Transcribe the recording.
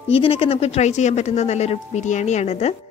ഇതിനൊക്കെ നമുക്ക് ട്രൈ ചെയ്യാൻ പറ്റുന്ന നല്ലൊരു ബിരിയാണിയാണിത്.